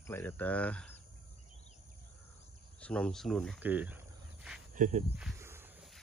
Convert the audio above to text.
ប្លែកតាស្នំស្នួនរបស់គេ។